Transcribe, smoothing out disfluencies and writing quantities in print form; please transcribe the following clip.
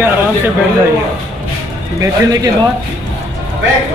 आराम से बैठ जाइए। बैठने के बाद।